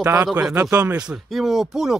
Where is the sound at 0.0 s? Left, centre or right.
Right.